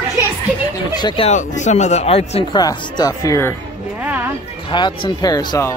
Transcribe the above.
Gonna check out some of the arts and crafts stuff here. Yeah. Hats and parasols.